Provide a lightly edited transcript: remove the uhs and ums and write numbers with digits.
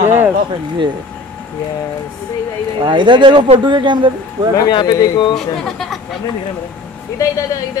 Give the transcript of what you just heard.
Yes. हाँ, इधर देखो फोटो के कैमरे पे। मैम यहाँ पे देखो। इधर इधर इधर।